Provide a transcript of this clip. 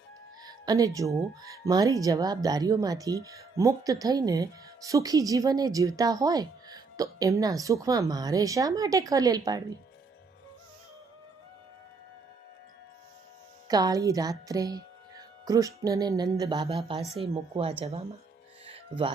અને જો મારી જવાબદારીઓમાંથી મુક્ત થઈને સુખી જીવને જીવતા હોય તો એમના સુખમાં મારે શા માટે ખલેલ પાડવી? કાળી રાત્રે કૃષ્ણને નંદ બાબા પાસે મૂકવા જવામાં.